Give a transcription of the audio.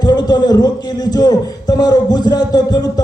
ખેડૂતોને રોકી લીજો. તમારો ગુજરાતનો ખેડૂત.